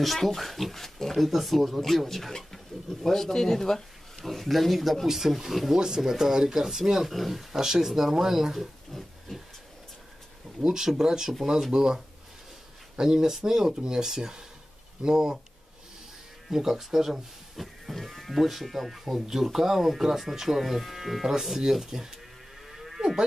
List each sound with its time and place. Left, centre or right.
0.0 s speech: centre
1.1 s speech: centre
4.2 s speech: centre
7.1 s speech: centre
7.5 s speech: centre
8.9 s hiss: centre
10.6 s speech: right
16.4 s speech: centre
17.6 s speech: centre
22.7 s livestock: centre
22.9 s moo: right